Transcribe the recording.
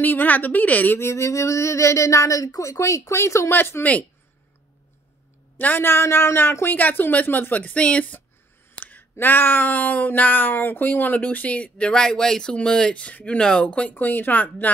Even have to be that. If it was not Queen too much for me. No. Queen got too much motherfucking sense. No. Queen want to do shit the right way too much. You know, Queen trying.